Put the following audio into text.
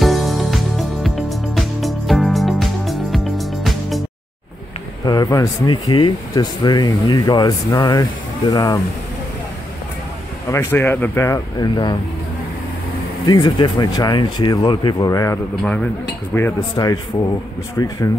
Hello everyone, it's Nick here, just letting you guys know that I'm actually out and about, and things have definitely changed here. A lot of people are out at the moment because we had the stage 4 restrictions.